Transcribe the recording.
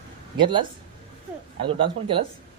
घेतलास आणि तो डान्स पण केलास.